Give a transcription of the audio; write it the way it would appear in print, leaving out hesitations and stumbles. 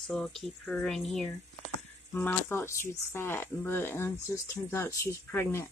So I'll keep her in here. I thought she was fat, but it just turns out she's pregnant.